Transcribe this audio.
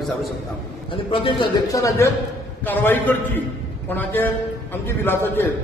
विचारूं शकता. आनी प्रदेश अध्यक्षान हाजेर कारवाई करची. कोणाचेर? आमच्या विलासाचेर.